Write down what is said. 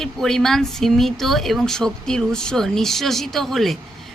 পরিমাণ সীমিত এবং শক্তির উৎস নিঃশেষিত হলে।